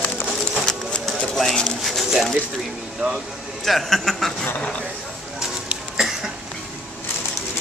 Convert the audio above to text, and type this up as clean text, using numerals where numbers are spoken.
The plane. That mystery meat, dog.